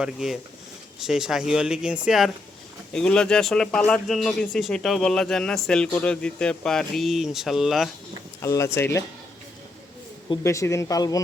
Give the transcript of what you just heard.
গিয়ে সেই শাহিওয়ালি কিনছি। আর এগুলো যে আসলে পালার জন্য কিনছি সেটাও বলা যায় না, সেল করে দিতে পারি ইনশাল্লাহ, আল্লাহ চাইলে। খুব বেশি দিন পালবো।